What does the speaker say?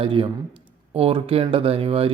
കാര്യം ഓർക്കേണ്ടത്.